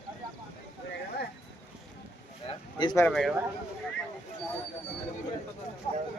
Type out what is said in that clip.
Eshwaramma.